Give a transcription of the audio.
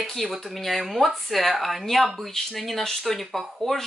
Такие вот у меня эмоции, необычно, ни на что не похоже.